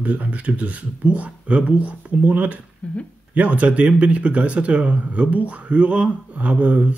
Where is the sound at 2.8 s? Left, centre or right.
Left.